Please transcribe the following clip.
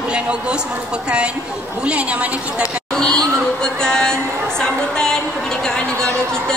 Bulan Ogos merupakan bulan yang mana kita akan ini merupakan sambutan kemerdekaan negara kita.